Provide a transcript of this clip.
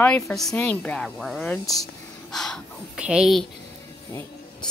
Sorry for saying bad words. Okay.